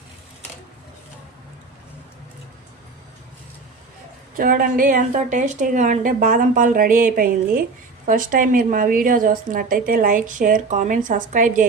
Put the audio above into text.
చూడండి, ఎంతో టేస్టీగా ఉండే బాదం పాలు రెడీ అయిపోయింది. ఫస్ట్ టైం మీరు మా వీడియో చూస్తున్నట్టయితే like, share, comment, subscribe చేయండి.